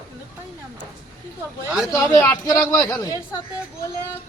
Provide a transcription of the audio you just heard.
কিন্তু পাই না আমরা, কি করবো? যেতে হবে, আটকে রাখবো এখানে। এর সাথে বলে।